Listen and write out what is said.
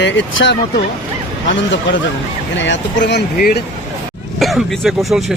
ইচ্ছা মতো আনন্দ করা যাবে না, এখানে এত পরিমাণ ভিড়। বিচে গোসল শেষ।